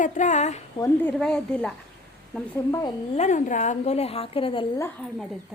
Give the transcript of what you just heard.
ಹತ್ರ ಒಂದು ಇರುವೆ ಎದ್ದಿಲ್ಲ. ನಮ್ಮ ಸಿಂಬ ಎಲ್ಲ ನಾನು ರಂಗೋಲಿ ಹಾಕಿರೋದೆಲ್ಲ ಹಾಳು ಮಾಡಿರ್ತಾರೆ.